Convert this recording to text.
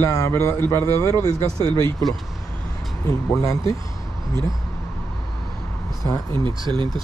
El verdadero desgaste del vehículo. El volante, mira, está en excelentes